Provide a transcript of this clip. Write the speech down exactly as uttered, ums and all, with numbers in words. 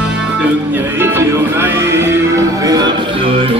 Đừng nhảy chiều nay phía trời.